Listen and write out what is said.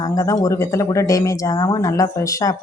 அங்கே தான் ஒரு வெத்தலை கூட டேமேஜ் ஆகாமல் நல்லா ஃப்ரெஷ்ஷாக.